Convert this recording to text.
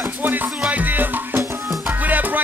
22 right there. With that bright.